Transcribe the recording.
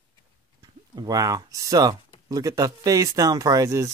Wow. So, look at the face down prizes.